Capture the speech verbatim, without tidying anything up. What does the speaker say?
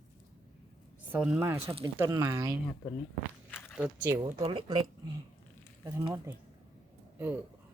ซนมากชอบเป็นต้นไม้นะคะตัวนี้ ตัวจิ๋วตัวเล็กๆนี่ ไปทางโน้นดิ เออ